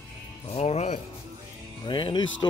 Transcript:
All right, brand new store.